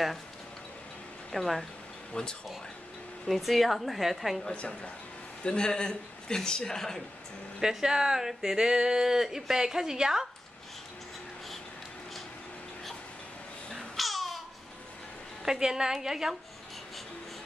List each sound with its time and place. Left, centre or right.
1.3 s speech: centre
2.1 s speech: left
3.3 s speech: centre
4.5 s speech: left; by 7.0 s centre
7.6 s speech: centre
13.7 s babbling: centre
15.4 s speech: centre